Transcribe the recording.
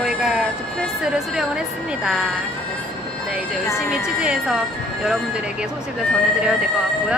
저희가 또 프레스를 수령을 했습니다. 네, 이제 열심히 취재해서 여러분들에게 소식을 전해드려야 될 것 같고요.